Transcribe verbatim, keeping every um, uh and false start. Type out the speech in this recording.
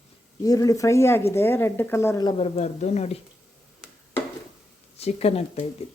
ಈರುಳ್ಳಿ ಫ್ರೈ ಆಗಿದೆ, ರೆಡ್ ಕಲರೆಲ್ಲ ಬರಬಾರ್ದು ನೋಡಿ. ಚಿಕನ್ ಹಾಕ್ತಾಯಿದ್ದೀನಿ.